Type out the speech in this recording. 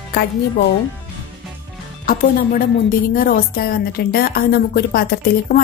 കരിഞ്ഞു പോവും. അപ്പോൾ നമ്മുടെ മുന്തിരിങ്ങ റോസ്റ്റായി വന്നിട്ടുണ്ട്. അത് നമുക്കൊരു പാത്രത്തിലേക്ക്